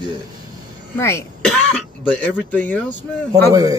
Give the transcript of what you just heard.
Right. But everything else, man. Hold on, wait.